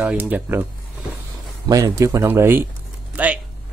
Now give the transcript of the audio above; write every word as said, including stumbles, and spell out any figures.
Vẫn giật được. Mấy lần trước mình không để ý. Đây.